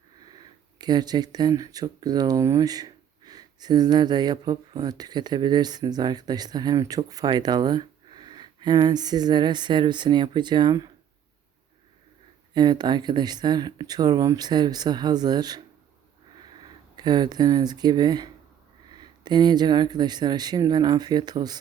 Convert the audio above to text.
Gerçekten çok güzel olmuş. Sizler de yapıp tüketebilirsiniz arkadaşlar. Hem çok faydalı. Hemen sizlere servisini yapacağım. Evet arkadaşlar, çorbam servise hazır. Gördüğünüz gibi. Deneyecek arkadaşlara şimdiden afiyet olsun.